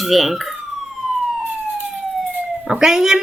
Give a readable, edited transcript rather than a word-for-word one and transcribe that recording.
Dźwięk. Okej, nie.